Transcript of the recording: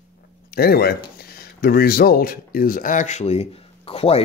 Anyway, the result is actually quite